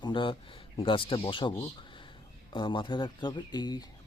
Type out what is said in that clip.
আমরা গাছটা বসাবো, মাথায় রাখতে হবে এই।